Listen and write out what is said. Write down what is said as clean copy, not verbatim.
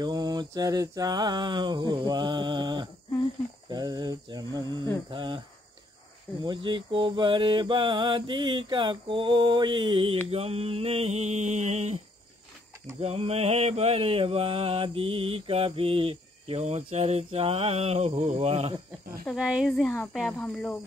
क्यों चर्चा हुआ कल चमन था, मुझको बर्बादी का कोई गम नहीं, गम है बर्बादी का भी क्यों चर्चा हुआ। तो गाइस यहाँ पे अब हम लोग।